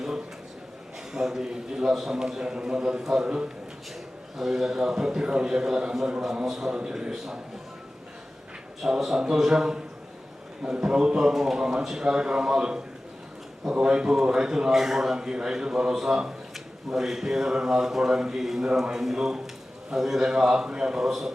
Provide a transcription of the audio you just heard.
మరి జిల్లాకు సంబంధించిన ఉన్నతాధికారులు, అదేవిధంగా పత్రికా విలేకరులకు అందరూ కూడా నమస్కారాలు తెలియజేస్తాం. చాలా సంతోషం. మరి ప్రభుత్వము ఒక మంచి కార్యక్రమాలు, ఒకవైపు రైతులను ఆదుకోవడానికి రైతు భరోసా, మరి పేదలను ఆదుకోవడానికి ఇందిరమ్మ ఇండ్లు, అదేవిధంగా ఆత్మీయ భరోసా.